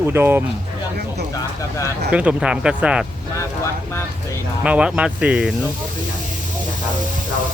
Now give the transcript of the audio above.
อุดม เครื่องถมถามกษัตริย์ มากวัดมากศีล มาวัดมาศีล นะครับเรา